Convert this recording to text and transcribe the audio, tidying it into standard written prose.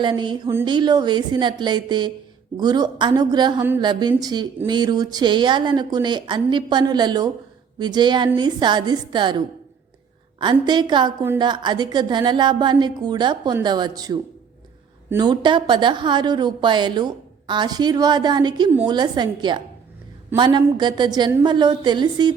హుండీలో వేసినట్లయితే గురు అనుగ్రహం లభించి మీరు చేయాలనుకునే అన్ని పనులలో విజయాన్ని సాధిస్తారు. అంతేకాకుండా అధిక ధనలాభాన్ని కూడా పొందవచ్చు. 116 రూపాయలు ఆశీర్వాదానికి మూల సంఖ్య. మనం గత జన్మలో తెలిసి